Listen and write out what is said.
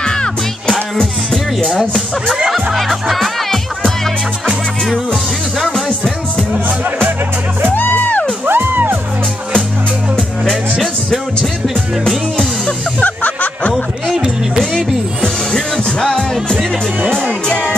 I'm serious. You use all my senses. That's just so typically me. Oh, baby, baby, oops, I did it again.